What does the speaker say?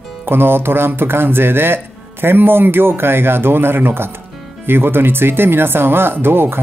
このトランプ関税で天文業界がどうなるのかということについて、皆さんはどうお考